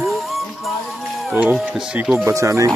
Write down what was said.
तो इसी को बचाने।